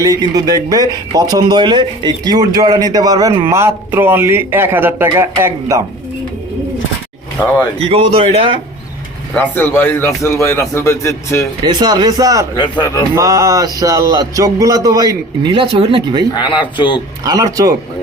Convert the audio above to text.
কিন্তু দেখবে, পছন্দ হইলে এই কিউট জোড়া নিতে পারবেন মাত্র অনলি 1000 টাকা একদম। হ্যাঁ ভাই। কি কবুতর এটা? রাসেল ভাই, রাসেল ভাই, রাসেল ভাই চেচ্ছে। Racer, racer. Racer, racer. মাশাআল্লাহ, চোখগুলা তো ভাই নীলা চোখের নাকি ভাই? আনার চোখ। আনার চোখ।